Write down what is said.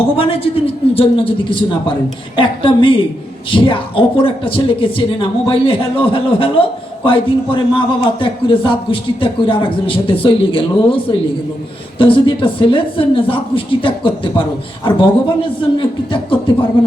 ভগবানের জন্য যদি কিছু না পারেন, একটা মেয়ে সে অপর একটা ছেলেকে চেনে না, মোবাইলে hello hello hello, কয়েকদিন পরে মা বাবা ত্যাগ করে জাত গোষ্ঠী ত্যাগ করে আর একজনের সাথে চলে গেল চলে গেল। তো যদি একটা ছেলের জন্য জাত গোষ্ঠী ত্যাগ করতে পারো, আর ভগবানের জন্য একটু ত্যাগ করতে পারবে না?